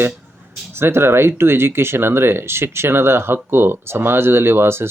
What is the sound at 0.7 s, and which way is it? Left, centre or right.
Speech, right.